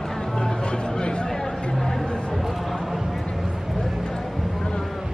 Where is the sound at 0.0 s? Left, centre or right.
Centre.